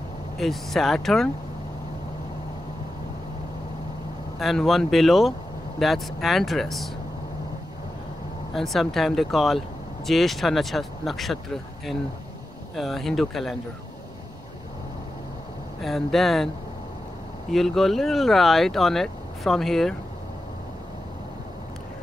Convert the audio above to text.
Is Saturn, and one below, that's Antares. And sometimes they call Jyeshtha Nakshatra in Hindu calendar. And then you'll go a little right on it from here.